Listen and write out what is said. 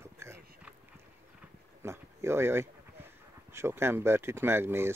Na, jaj, jaj. Sok embert itt megnéz.